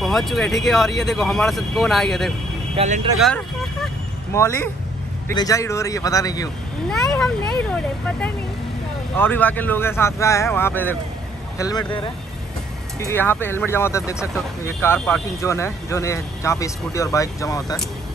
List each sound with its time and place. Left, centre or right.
0.0 s speech: centre
2.7 s speech: right
3.2 s speech: centre
6.9 s speech: centre
13.1 s speech: centre